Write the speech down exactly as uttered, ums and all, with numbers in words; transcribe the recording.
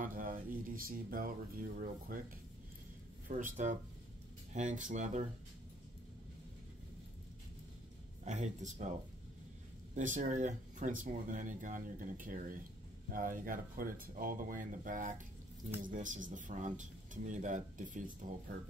Uh, E D C belt review real quick. First up, Hank's Leather. I hate this belt. This area prints more than any gun you're gonna carry. Uh, you gotta put it all the way in the back. Use this as the front. To me, that defeats the whole purpose.